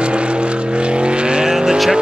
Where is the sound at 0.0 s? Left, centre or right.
Right.